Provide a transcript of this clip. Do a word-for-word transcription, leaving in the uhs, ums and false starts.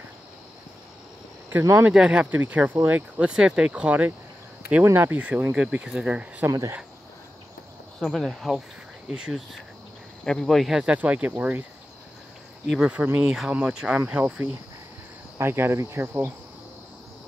Because mom and dad have to be careful. Like, let's say if they caught it, they would not be feeling good because of their some of the some of the health issues everybody has. That's why I get worried. Even for me, how much I'm healthy, I gotta be careful.